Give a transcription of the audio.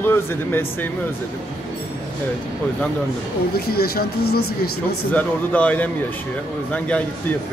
Özledim, mesleğimi özledim. Evet, o yüzden döndüm. Oradaki yaşantınız nasıl geçti? Nasıl? Çok güzel, orada da ailem yaşıyor. O yüzden gel gitti yapıyorum.